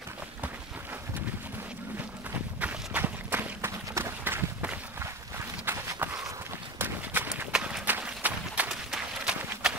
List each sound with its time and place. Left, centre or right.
2.6 s run: right
5.7 s walk: right
6.8 s a sound: right
7.5 s run: centre